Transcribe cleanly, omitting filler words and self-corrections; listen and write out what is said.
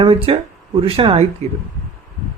പരിണമിച്ച് പുരുഷനായിത്തീരുന്നു.